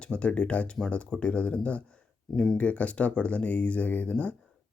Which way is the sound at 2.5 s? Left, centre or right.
Left.